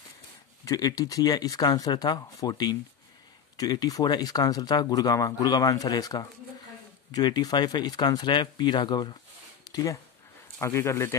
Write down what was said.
जो 83 है इसका आंसर था 14। जो 84 है इसका आंसर था गुड़गांवा, गुड़गांवा आंसर है इसका। जो 85 है इसका आंसर है पी राघव। ठीक है, आगे कर लेते हैं।